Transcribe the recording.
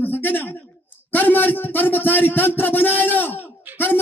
सकेन। कर्मचारी तन्त्र बनाएर।